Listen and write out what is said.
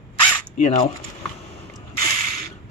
You know.